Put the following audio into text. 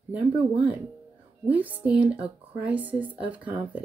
Number 1, withstand a crisis of confidence.